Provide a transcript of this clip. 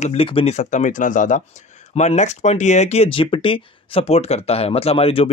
लिख भी नहीं सकता मैं इतना ज़्यादा। हमारा नेक्स्ट पॉइंट ये है कि ये जीपीटी सपोर्ट करता है, मतलब हमारी जो भी।